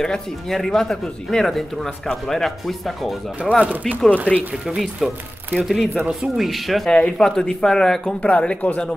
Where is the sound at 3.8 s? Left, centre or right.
Centre.